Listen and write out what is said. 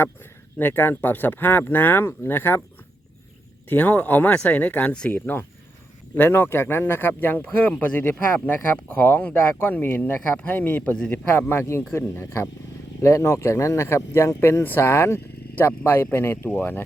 ในการปรับสภาพน้ำนะครับ ที่เราเอามาใส่ในการฉีดเนาะ และนอกจากนั้นนะครับยังเพิ่มประสิทธิภาพนะครับของดากอนมีนนะครับให้มีประสิทธิภาพมากยิ่งขึ้นนะครับ และนอกจากนั้นนะครับยังเป็นสารจับใบไปในตัวนะ